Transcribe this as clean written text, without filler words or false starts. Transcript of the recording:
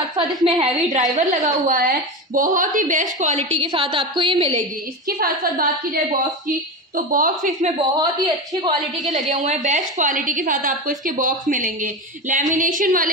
साथ साथ इसमें हैवी ड्राइवर लगा हुआ है, बहुत ही बेस्ट क्वालिटी के साथ आपको ये मिलेगी। इसके साथ साथ बात की जाए बॉक्स की, तो बॉक्स इसमें बहुत ही अच्छी क्वालिटी के लगे हुए हैं, बेस्ट क्वालिटी के साथ आपको इसके बॉक्स मिलेंगे। लैमिनेशन वाले।